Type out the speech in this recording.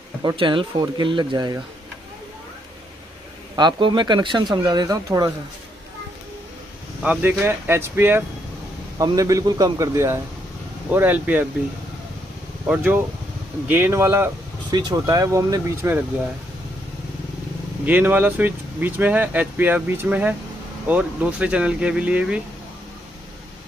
और चैनल 4 के लिए लग जाएगा। आपको मैं कनेक्शन समझा देता हूँ थोड़ा सा। आप देख रहे हैं HPF हमने बिल्कुल कम कर दिया है और LPF भी, और जो गेन वाला स्विच होता है वो हमने बीच में रख दिया है। गेन वाला स्विच बीच में है, HPF बीच में है और दूसरे चैनल के लिए भी।